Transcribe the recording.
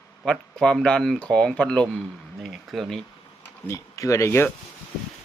วัดความดันของพัดลมนี่เครื่องนี้ นี่ช่วยได้เยอะ